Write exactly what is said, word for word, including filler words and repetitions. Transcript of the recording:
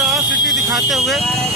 City दिखाते हुए।